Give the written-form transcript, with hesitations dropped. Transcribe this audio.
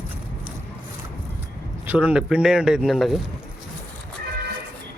చూడండి, పిండి అయినట్టు అవుతుంది ఎండకి.